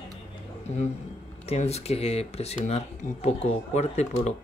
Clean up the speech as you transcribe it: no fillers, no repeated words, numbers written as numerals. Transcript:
Tienes que presionar un poco fuerte.